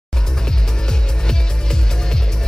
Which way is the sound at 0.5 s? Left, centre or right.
Centre.